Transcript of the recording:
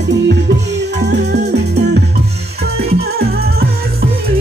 Dibilangnya paling asik.